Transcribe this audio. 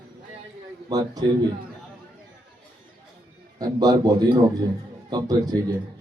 બાદ ફેરવી અને બાર બોધી નાખજે, કમ્પ્લીટ થઈ જાય.